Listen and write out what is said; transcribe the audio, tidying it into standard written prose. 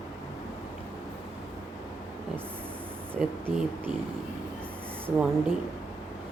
എത്തി എത്തി വണ്ടി.